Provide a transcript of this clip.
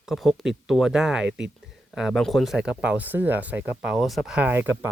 ก็พกติดตัวได้ติด บางคนใส่กระเป๋าเสื้อ ใส่กระเป๋าสะพายกระเป๋า